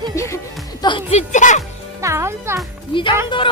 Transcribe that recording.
너 진짜 나 혼자 이 정도로.